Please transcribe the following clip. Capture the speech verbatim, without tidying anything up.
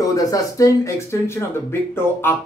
The sustained extension of the big toe.